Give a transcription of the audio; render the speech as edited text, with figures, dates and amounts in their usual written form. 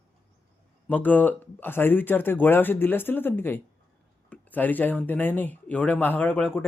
मग सायली विचारते, गोळ्या औषध दिले असतील ना त्यांनी काही? सायलीची आई म्हणते, नाही नाही, एवढ्या महागड्या गोळ्या कुठे.